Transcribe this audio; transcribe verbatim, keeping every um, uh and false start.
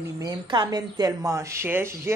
Li menm, Carmen tèlman chèch, je.